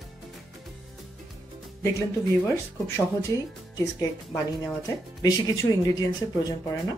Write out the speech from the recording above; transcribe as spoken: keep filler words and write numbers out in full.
দেখলেন তো ভিউয়ার্স, খুব সহজেই চিজ কেক বানিয়ে নেওয়া যায়, বেশি কিছু ইনগ্রেডিয়েন্টসের প্রয়োজন পড়ে না।